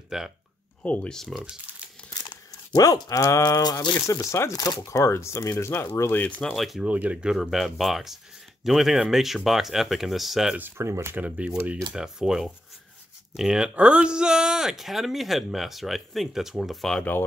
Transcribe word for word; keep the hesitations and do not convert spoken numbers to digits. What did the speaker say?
That. Holy smokes. Well, uh, like I said, besides a couple cards, I mean, there's not really, it's not like you really get a good or bad box. The only thing that makes your box epic in this set is pretty much gonna be whether you get that foil. And Urza Academy Headmaster. I think that's one of the five dollar.